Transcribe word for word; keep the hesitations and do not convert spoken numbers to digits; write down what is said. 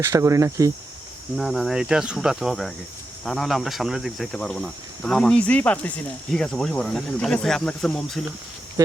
চেষ্টা করি নাকি? না না না, এটা ছুটাতে হবে আগে, তা না হলে আমরা সামনের দিক যেতে পারবো না। তো মামা আমি নিজেই পারতেছি না। ঠিক আছে, বসে পড়েন এখন। ঠিক আছে। ভাই, আপনার কাছে মোম ছিল?